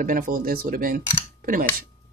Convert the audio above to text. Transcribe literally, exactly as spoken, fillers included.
Have been a full, this would have been pretty much.